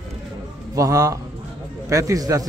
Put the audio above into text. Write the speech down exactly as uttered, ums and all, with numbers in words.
वहाँ पैंतीस हज़ार से।